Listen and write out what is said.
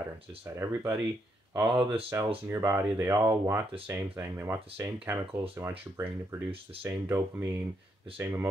Is that everybody, all the cells in your body, they all want the same thing. They want the same chemicals. They want your brain to produce the same dopamine, the same